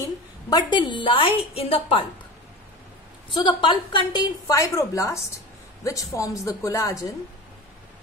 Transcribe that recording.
But they lie in the pulp. So the pulp contains fibroblast, which forms the collagen.